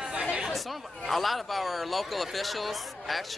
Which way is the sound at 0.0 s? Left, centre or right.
Centre.